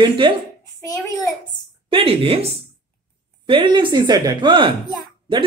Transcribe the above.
Tell? Fairy lips. Fairy limbs? Fairy limbs inside that one? Yeah. That